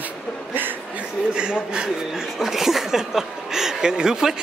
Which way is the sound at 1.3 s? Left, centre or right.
Centre.